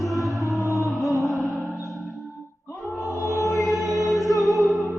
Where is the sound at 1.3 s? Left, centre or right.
Centre.